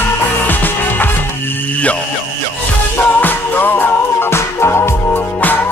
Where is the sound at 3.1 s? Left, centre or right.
Left.